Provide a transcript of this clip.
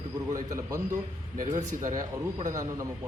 ಗುರುಗಳು ಐತಲ್ಲ ಬಂದು ನೆರವೇರಿಸಿದ್ದಾರೆ. ಅವರು ಕೂಡ ನಾನು ನಮ್ಮ.